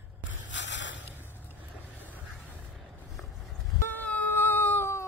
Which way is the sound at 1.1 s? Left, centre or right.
Left.